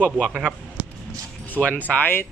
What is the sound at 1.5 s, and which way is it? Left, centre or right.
Speech, left.